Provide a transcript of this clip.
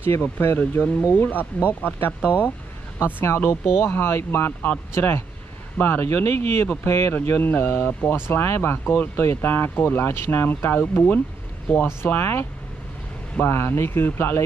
ជាប្រភេទរថយន្តមូលអត់បុកអត់កាត់តអត់ស្ងោដូរពណ៌ហើយបាតអត់ច្រេះ។ បាទរថយន្តនេះជាប្រភេទរថយន្តពណ៌ស្លែបាទគោល Toyota Corolla ឆ្នាំ94ពណ៌ស្លែ។ បាទនេះគឺផ្លាកលេខ។